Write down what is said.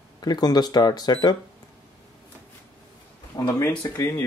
Click on the start setup. On the main screen,